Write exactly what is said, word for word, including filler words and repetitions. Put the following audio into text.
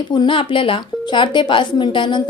पुन्हा आपल्याला चार ते पाच मिनिटांनंतर.